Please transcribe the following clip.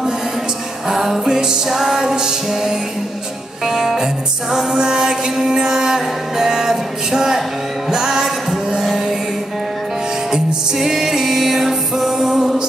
I wish I could change. And a tongue like a knife, never cut like a blade. In the city of fools.